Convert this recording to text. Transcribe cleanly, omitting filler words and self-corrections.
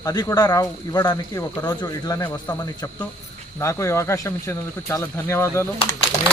అది కూడా ఇవ్వడానికి ఒకరోజు ఇట్లానే వస్తామని చెప్తూ నాకు ఈ అవకాశం ఇచ్చినందుకు చాలా ధన్యవాదాలు.